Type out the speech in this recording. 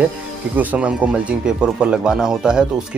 क्योंकि उस समय हमको मल्चिंग पेपर ऊपर लगवाना होता है, तो उसकी।